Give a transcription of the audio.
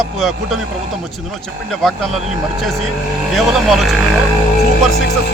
కూటమి ప్రభుత్వం వచ్చిందో చెప్పిండే వాగ్దానాలని మరిచేసి కేవలం వాళ్ళు వచ్చిందో సూపర్ 6.